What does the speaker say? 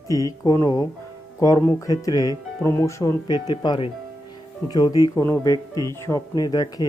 কোনো কর্মক্ষেত্রে প্রমোশন পেতে পারে। যদি কোনো ব্যক্তি স্বপ্নে দেখে।